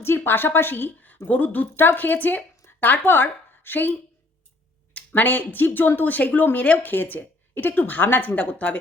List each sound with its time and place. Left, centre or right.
0.0 s a woman's voice: left
2.6 s a sound: left
3.0 s speech: left
4.9 s a woman's voice: left